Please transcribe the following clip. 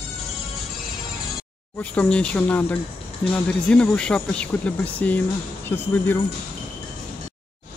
Вот что мне еще надо. Мне надо резиновую шапочку для бассейна. Сейчас выберу.